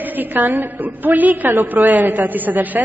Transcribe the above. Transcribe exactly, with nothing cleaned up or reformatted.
Δέχτηκαν πολύ καλοπροαίρετα τις αδελφές.